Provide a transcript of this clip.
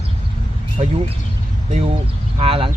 พายุ ติวพาหลัง